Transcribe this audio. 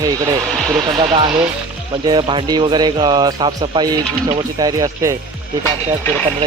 इकडे सूर्यकांत दादा आहे, म्हणजे भांडी वगैरे साफसफाई जी शेवटची तयारी असते ती करतायत सूर्यकांत दादा.